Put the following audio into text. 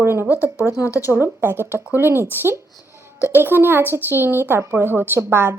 করে নেব। তো প্রথমত চলুন প্যাকেটটা খুলে নিচ্ছি। তো এখানে আছে চিনি, তারপরে হচ্ছে বাদাম।